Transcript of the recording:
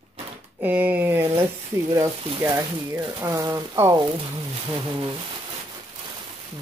And let's see what else we got here. Oh.